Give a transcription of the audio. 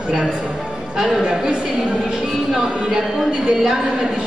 Grazie. Allora, questo è il libricino I racconti dell'anima di